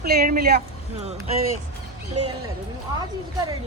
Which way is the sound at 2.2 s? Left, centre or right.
Right.